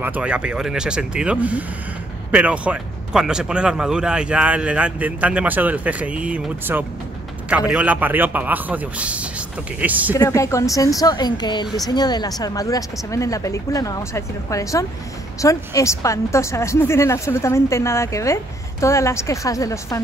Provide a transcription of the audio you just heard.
Va todavía peor en ese sentido. Pero, joder, cuando se pone la armadura y ya le dan demasiado del CGI, mucho cabriola para arriba, para abajo, digo, ¿esto qué es? Creo que hay consenso en que el diseño de las armaduras que se ven en la película, no vamos a deciros cuáles son, son espantosas, no tienen absolutamente nada que ver. Todas las quejas de los fans.